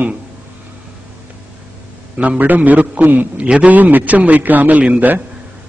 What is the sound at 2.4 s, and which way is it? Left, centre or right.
Speech, right.